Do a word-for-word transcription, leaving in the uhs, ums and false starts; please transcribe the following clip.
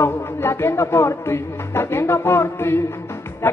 Latiendo por ti, latiendo por ti.